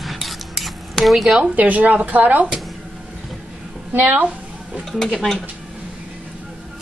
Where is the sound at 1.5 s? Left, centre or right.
Right.